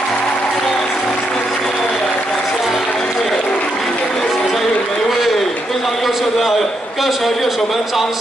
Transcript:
谢谢，感谢一位非常优秀的歌手乐手们，掌。